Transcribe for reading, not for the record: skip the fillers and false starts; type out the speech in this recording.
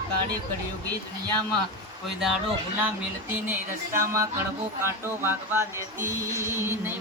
કાળી કળિયુગી દુનિયામાં કોઈ દાડો હુના મિલતી નહીં, રસ્તામાં કડવો કાંટો વાગવા દેતી નહીં.